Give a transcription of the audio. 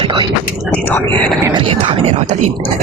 Koy, nandito kami ngayon, nagmemerienda kami ni Rodaline.